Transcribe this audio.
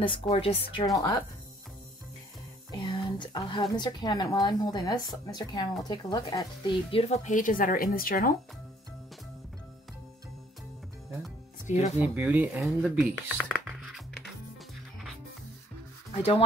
This gorgeous journal up. And I'll have Mr. Cameron, while I'm holding this, Mr. Cameron will take a look at the beautiful pages that are in this journal. Yeah. It's beautiful. Disney Beauty and the Beast. I don't